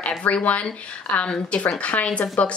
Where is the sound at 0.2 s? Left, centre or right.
Left.